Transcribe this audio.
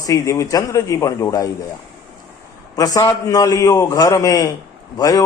શ્રી દેવચંદ્રજી પણ જોડાઈ ગયા. પ્રસાદ ન લિયો ઘર મેં ભયો.